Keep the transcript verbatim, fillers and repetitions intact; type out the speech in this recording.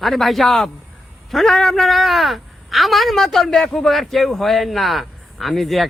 আরে ভাই সাহেব, শোনেন আপনারা, আমার মতন বেকুব আর কেউ হয় না। আমি যে।